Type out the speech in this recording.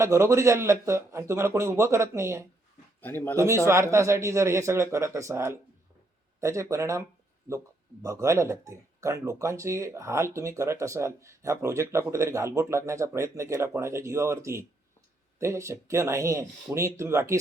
घरोघरी जायला लागतं आणि तुम्हाला कोणी उभं करत नाही आहे. तुम्ही आणि मला असं वाटतं स्वार्थासाठी जर हे सगळं करत असाल, त्याचे परिणाम लोक बघायला लागते. कारण लोकांचे हाल तुम्ही करत असाल, ह्या प्रोजेक्टला कुठेतरी गालबोट लागण्याचा प्रयत्न केला कोणाच्या जीवावरती, ते शक्य नाही आहे. कुणी तुम्ही बाकी.